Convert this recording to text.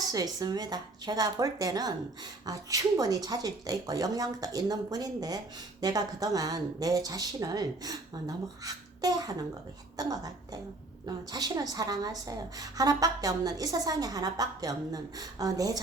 수 있습니다. 제가 볼 때는 충분히 자질도 있고 역량도 있는 분인데 내가 그동안 내 자신을 너무 학대하는 거 했던 것 같아요. 자신을 사랑하세요. 하나밖에 없는, 이 세상에 하나밖에 없는 내.